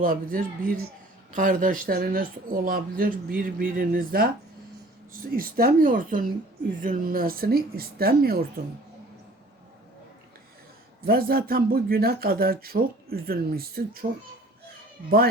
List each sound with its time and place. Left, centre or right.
0.0 s speech: right
5.4 s speech: right
11.0 s speech: right